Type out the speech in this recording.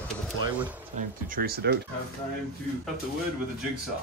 For the plywood, time to trace it out. Now time to cut the wood with a jigsaw.